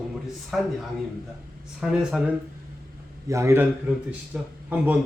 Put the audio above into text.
동물이 산양입니다. 산에 사는 양이란 그런 뜻이죠. 한번.